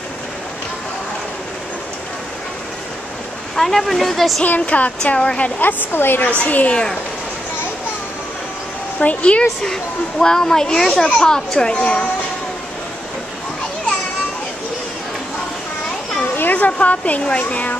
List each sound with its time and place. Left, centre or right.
3.5 s speech: centre
4.4 s speech: left
5.4 s a woman's voice: left
6.3 s speech: left
9.0 s speech: left
9.7 s a child's voice: centre
16.2 s speech: left